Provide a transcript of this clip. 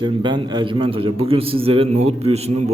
Ben Ercüment Hoca. Bugün sizlere nohut büyüsünün